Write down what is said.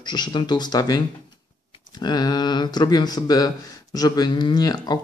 Przeszedłem do ustawień. Zrobiłem sobie, żeby nie